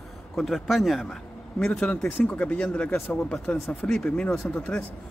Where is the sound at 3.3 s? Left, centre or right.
Centre.